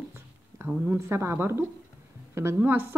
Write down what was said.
أهو نون 7 برضو، فمجموع.